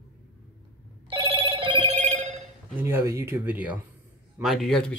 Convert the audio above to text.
And then you have a YouTube video. Mind you, you have to be